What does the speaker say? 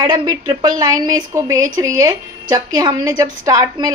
Madam भी 999 में इसको बेच रही है, जबकि हमने जब स्टार्ट में।